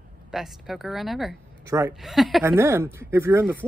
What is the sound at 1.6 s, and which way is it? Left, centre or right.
Speech, centre.